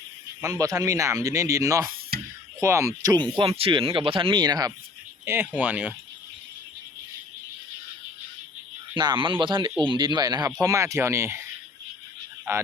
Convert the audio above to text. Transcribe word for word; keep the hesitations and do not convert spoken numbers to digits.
มันบ่ทันมีน้ำอยู่ในดินเนาะ ความชุ่มความชื้นก็บ่ทันมีนะครับ เอ๊ะหัวนี่วะ น้ำมันบ่ทันได้อุ่มดินไว้นะครับเพราะมาเที่ยวนี้ อ่า